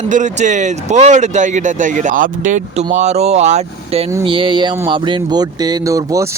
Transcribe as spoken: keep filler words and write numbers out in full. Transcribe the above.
வந்துருச்சு. போடு தகிட தகிட. Update tomorrow at ten A M அப்படின்னு போட்டு இந்த ஒரு போஸ்ட்.